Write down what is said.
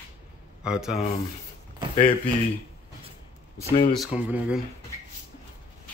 At AP, what's the name of this company again?